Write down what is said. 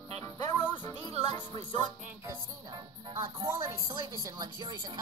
At Pharaoh's Deluxe Resort and Casino, our quality service and luxurious.